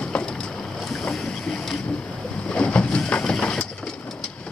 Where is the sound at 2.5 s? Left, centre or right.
Left.